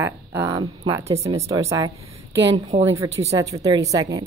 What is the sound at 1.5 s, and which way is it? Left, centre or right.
Speech, centre.